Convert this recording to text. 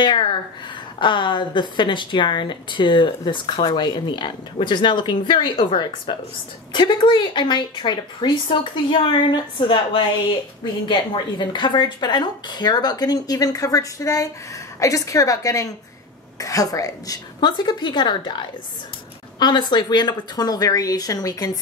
Compare the finished yarn to this colorway in the end, which is now looking very overexposed. Typically, I might try to pre-soak the yarn so that way we can get more even coverage, but I don't care about getting even coverage today. I just care about getting coverage. Let's take a peek at our dyes. Honestly, if we end up with tonal variation, we can